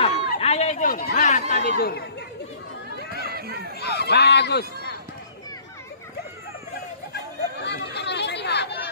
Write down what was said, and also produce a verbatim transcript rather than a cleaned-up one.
Ayo Ijul, mantap Ijul. Bagus.